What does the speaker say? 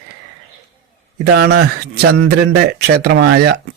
ഇതാണ് ചന്ദ്രന്റെ ക്ഷേത്രമായ